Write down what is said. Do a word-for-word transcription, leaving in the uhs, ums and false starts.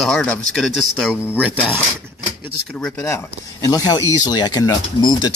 Hard enough, it's gonna just uh, rip out. You're just gonna rip it out. And look how easily I can uh, move the